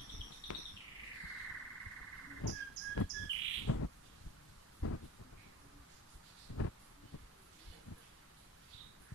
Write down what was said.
(no speech)